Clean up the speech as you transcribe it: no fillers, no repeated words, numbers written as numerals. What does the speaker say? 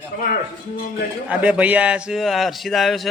આ બે ભાઈ આવ્યા છે, આ હર્ષિદ આવ્યો છે.